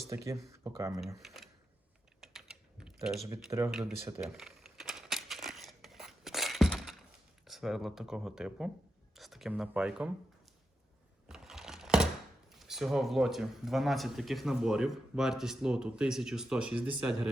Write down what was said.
Ось такі по каменю. Теж від 3 до 10. Сверла такого типу, з таким напайком. Всього в лоті 12 таких наборів. Вартість лоту 1160 гривень.